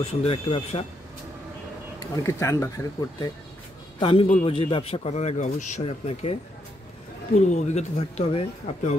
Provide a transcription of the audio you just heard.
সুন্দর একটা ব্যবসা, অনেকে চান ব্যবসাটা করতে। তা আমি বলবো যে ব্যবসা করার আগে অবশ্যই আপনাকে পূর্ব অভিজ্ঞতা থাকতে হবে। আপনি।